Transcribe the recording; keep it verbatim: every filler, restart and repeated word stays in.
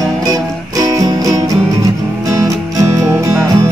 O A.